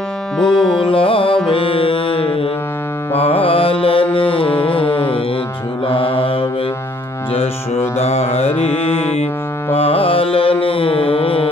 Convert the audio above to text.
बोलावे पालने झुलावे, जशोदा हरी पालने।